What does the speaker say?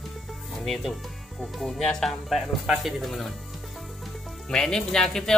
Ini tuh kukunya sampai lepas ini teman-teman. Nah, ini penyakitnya.